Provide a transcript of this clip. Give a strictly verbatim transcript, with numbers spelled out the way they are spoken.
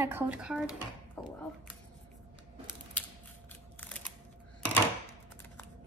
A code card. Oh well.